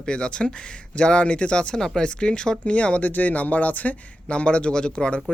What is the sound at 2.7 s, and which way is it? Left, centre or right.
Speech, left.